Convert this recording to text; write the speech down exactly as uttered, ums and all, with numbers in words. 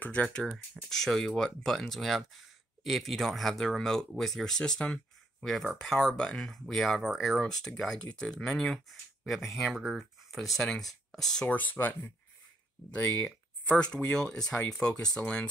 Projector, show you what buttons we have if you don't have the remote with your system. We have our power button, we have our arrows to guide you through the menu, we have a hamburger for the settings, a source button. The first wheel is how you focus the lens.